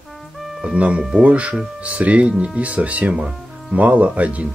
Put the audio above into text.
Одному больше, средний и совсем мало один.